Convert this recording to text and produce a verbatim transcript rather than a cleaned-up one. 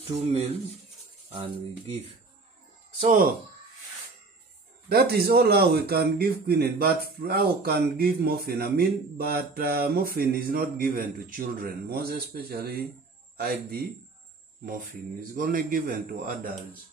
Two mil and we give. So that is all how we can give quinine, but how we can give morphine. I mean, but uh, morphine is not given to children, most especially I V morphine is only given to adults.